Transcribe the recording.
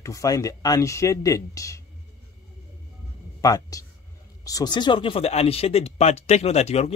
To find the unshaded part. So since we are looking for the unshaded part, take note that you are looking